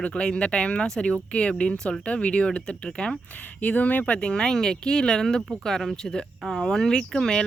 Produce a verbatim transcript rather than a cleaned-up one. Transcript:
எடுக்கல. இந்த டைம் தான் சரி ஓகே அப்படின்னு சொல்லிட்டு வீடியோ எடுத்துகிட்ருக்கேன். இதுவுமே பார்த்திங்கன்னா இங்கே கீழேருந்து பூக்க ஆரம்பிச்சுது. ஒன் வீக்கு மேலே.